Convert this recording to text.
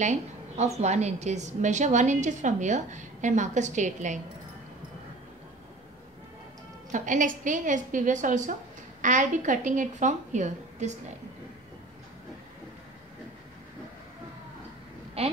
Line of 1 inches. Measure 1 inches from here and mark a straight line. Now, and explain as previous also, I will be cutting it from here, this line. And